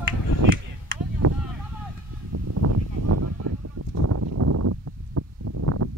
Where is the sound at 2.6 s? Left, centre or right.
Right.